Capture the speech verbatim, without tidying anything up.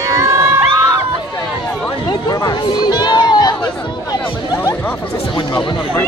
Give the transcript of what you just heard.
Whereabouts? Oh, fantastic. Melbourne. Had a great